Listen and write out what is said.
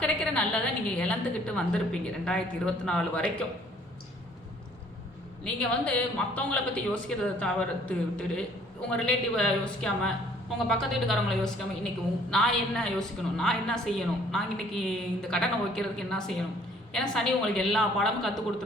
கிடைக்கிற நல்லதை நீங்கள் இழந்துக்கிட்டு வந்திருப்பீங்க 2024 வரைக்கும். நீங்கள் வந்து மற்றவங்கள பற்றி யோசிக்கிறத தவிர்த்து விட்டுட்டு, உங்கள் ரிலேட்டிவை யோசிக்காமல், உங்கள் பக்கத்து வீட்டுக்காரவங்களை யோசிக்காமல், இன்றைக்கி நான் என்ன யோசிக்கணும், நான் என்ன செய்யணும், நான் இன்றைக்கி இந்த கடனை வைக்கிறதுக்கு என்ன செய்யணும். ஏன்னா சனி உங்களுக்கு எல்லா பாடமும் கற்றுக் கொடுத்துருப்பாரு.